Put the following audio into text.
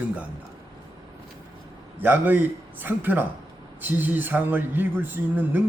증가한다. 약의 상표나 지시사항을 읽을 수 있는